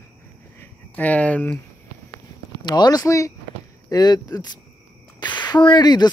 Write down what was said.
And honestly, it's pretty